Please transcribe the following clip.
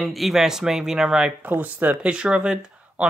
And even as maybe whenever I post a picture of it on